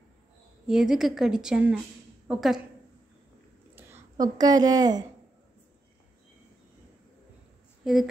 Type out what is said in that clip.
எதுக்கு கடிச்சேன்னு? உக்கார், உக்காரு. எதுக்கு?